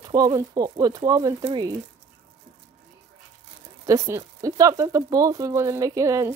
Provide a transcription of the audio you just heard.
12-4, we're 12-3. We thought that the Bulls were going to make it in.